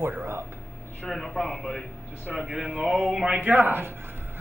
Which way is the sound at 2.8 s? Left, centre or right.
Centre.